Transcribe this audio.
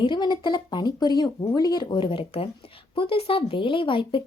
நிறுவனத்தில் பணிபுரியும் ஊழியர் ஒருவருக்கு புதுசாக வேலை வாய்ப்பு.